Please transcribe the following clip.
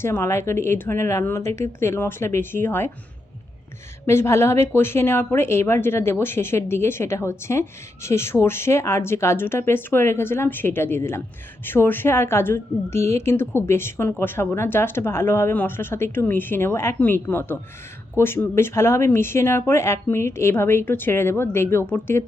মালাইকারি এই ধরনের রান্নাতে একটু তেল মশলা বেশি হয়। বেশ ভালোভাবে কষিয়ে নেওয়ার পরে এইবার যেটা দেবো শেষের দিকে সেটা হচ্ছে সে সর্ষে আর যে কাজুটা পেস্ট করে রেখেছিলাম সেটা দিয়ে দিলাম। সর্ষে আর কাজু দিয়ে কিন্তু খুব বেশিক্ষণ কষাবো না, জাস্ট ভালোভাবে মশলার সাথে একটু মিশিয়ে নেবো 1 মিনিট মতো। বেশ ভালোভাবে মিশিয়ে নেওয়ার পরে 1 মিনিট এইভাবে একটু ছেড়ে দেবো, দেখবে ওপর থেকে।